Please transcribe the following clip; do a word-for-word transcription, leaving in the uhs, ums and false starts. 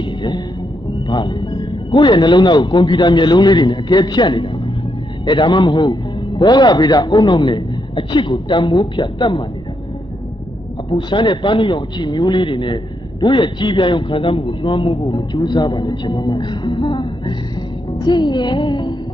နေတယ်။ဘာလဲကိုယ့်ရဲ့နှလုံးသားကိုကွန်ပျူတာမျက်လုံးလေးတွေနဲ့အကဲဖြတ်နေတာလား။အဲဒါမှမဟုတ်ဘောဂဗေဒအုံနောက်နဲ့အချစ်ကိုတန်ဖိုးဖြတ်တတ်မှတ်နေတာ။အပူဆန်းတဲ့ပန်းနုရောင်အချစ်မျိုးလေးတွေနဲ့တို့ရဲ့ကြည်ပြာရောင်ခံစားမှုကိုလွှမ်းမိုးဖို့မကြိုးစားပါနဲ့ချစ်မမ။ ချစ်ရဲ့။